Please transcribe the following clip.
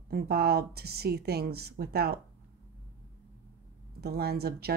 involved to see things without the lens of